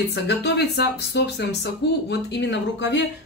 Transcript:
Готовится в собственном соку, вот именно в рукаве.